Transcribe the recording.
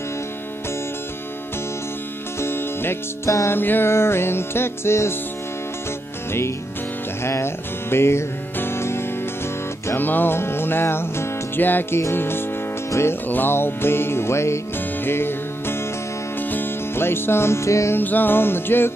Next time you're in Texas, need to have a beer, come on out to Jackie's, we'll all be waiting here. Play some tunes on the jukebox.